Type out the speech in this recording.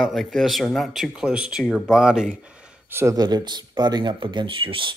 Like this, or not too close to your body so that it's butting up against your